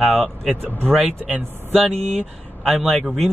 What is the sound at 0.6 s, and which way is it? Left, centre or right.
Speech, right.